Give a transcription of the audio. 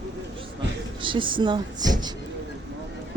16.